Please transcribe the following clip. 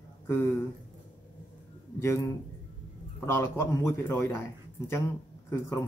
គឺយើងផ្ដល់ឲ្យគាត់1%ដែរ។ អញ្ចឹងគឺក្រុម